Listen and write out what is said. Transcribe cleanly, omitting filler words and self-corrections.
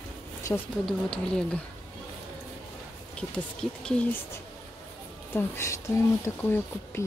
Сейчас пойду вот в Лего. Какие-то скидки есть. Так, что ему такое купить?